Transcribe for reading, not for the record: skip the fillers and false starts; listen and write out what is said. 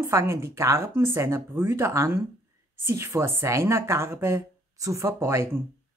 Fangen die Garben seiner Brüder an, sich vor seiner Garbe zu verbeugen.